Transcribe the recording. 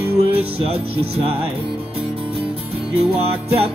You were such a sight. You walked up.